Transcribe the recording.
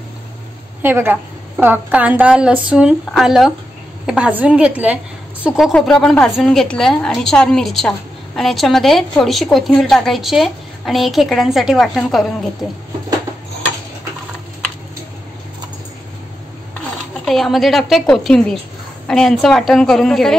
हे बघा, कांदा, लसूण, आलं हे भाजून घेतलंय, सुकं खोबरं पण भाजून घेतलंय आणि 4 मिरच्या, आणि याच्यामध्ये थोडीशी कोथिंबीर टाकायची आहे आणि एक खेकड्यांसाठी वाटण करून घेते. आता यामध्ये टाकतोय कोथिंबीर आणि यांचं वाटण करून घेऊया.